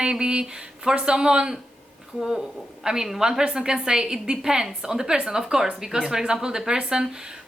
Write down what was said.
Maybe for someone who, I mean, one person can say it depends on the person, of course, because for example, the person